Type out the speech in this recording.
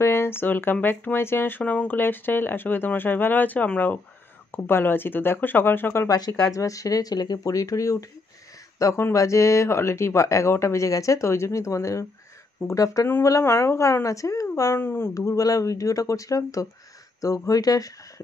Friends, welcome back to my channel Sonabonku lifestyle. আশা করি তোমরা সবাই ভালো আছো, আমরাও খুব ভালো আছি। তো দেখো, সকাল সকাল বাসি কাজ বাজ সেরে ছেলেকে পড়িয়ে টড়িয়ে উঠে তখন বাজে অলরেডি 11টা বেজে গেছে। তো ওই জন্যই তোমাদের গুড আফটারনুন বললাম। আরও কারণ আছে, কারণ দুপুরবেলা ভিডিওটা করছিলাম তো ঘড়িটা।